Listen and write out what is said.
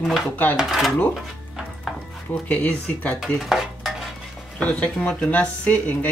Moto kaka likolo pour que ezika te. Soki totiaki moto na se, engai.